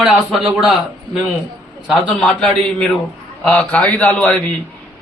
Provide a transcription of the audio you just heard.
హాస్పిటల్లో కూడా మేము సార్తో మాట్లాడి మీరు ఆ కాగితాలు అవి.